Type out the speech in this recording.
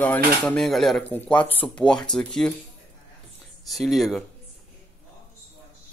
Gaiolinha também, galera, com 4 suportes aqui. Se liga.